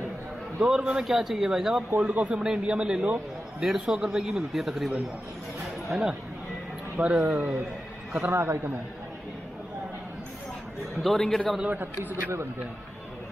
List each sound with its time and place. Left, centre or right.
0.6 s a man's voice: centre
2.0 s a man's voice: right; by 6.1 s centre
7.0 s a man's voice: right
8.3 s a man's voice: right
11.0 s a man's voice: centre
11.6 s a man's voice: right